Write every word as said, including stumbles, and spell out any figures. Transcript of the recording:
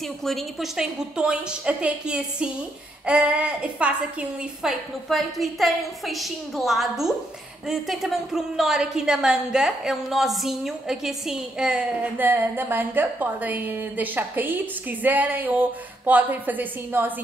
O colarinho, e depois tem botões até aqui assim, uh, faz aqui um efeito no peito e tem um feixinho de lado. Uh, tem também um pormenor aqui na manga, é um nozinho aqui assim uh, na, na manga, podem deixar cair se quiserem ou podem fazer assim nozinho.